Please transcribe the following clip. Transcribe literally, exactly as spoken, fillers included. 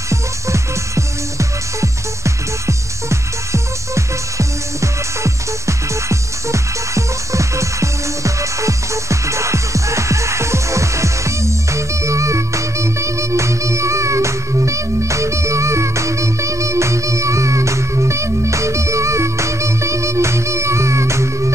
(no speech)